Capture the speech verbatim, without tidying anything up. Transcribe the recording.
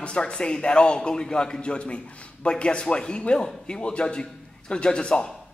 Start saying that, oh, only God can judge me. But guess what? He will. He will judge you. He's gonna judge us all.